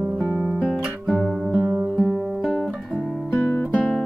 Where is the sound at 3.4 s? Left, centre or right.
Left.